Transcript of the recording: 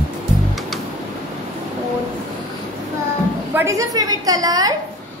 What is your favorite color?